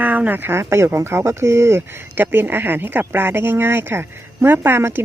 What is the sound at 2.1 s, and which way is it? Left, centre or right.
A woman's voice, right.